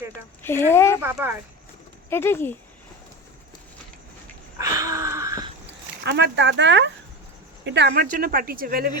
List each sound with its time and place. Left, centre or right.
0.4 s speech: centre
1.0 s speech: centre
2.0 s speech: centre
4.5 s a sound: centre
6.1 s speech: right